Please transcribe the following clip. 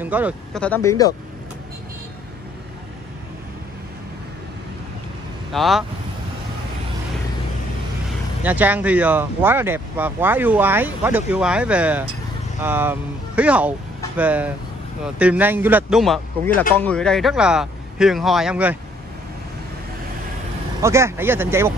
Có thể tắm biển được. Đó. Nha Trang thì quá là đẹp và quá yêu ái, quá được yêu ái về khí hậu, về tiềm năng du lịch đúng không ạ? Cũng như là con người ở đây rất là hiền hòa nha mọi người. Ok, nãy giờ Thịnh chạy một.